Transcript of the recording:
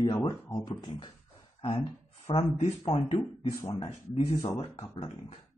Our output link, and from this point to this one dash, this is our coupler link.